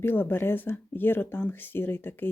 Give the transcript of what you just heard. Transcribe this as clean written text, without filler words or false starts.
Біла береза, є ротанг сірий такий.